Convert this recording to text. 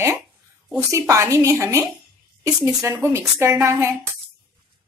उसी पानी में हमें इस मिश्रण को मिक्स करना है।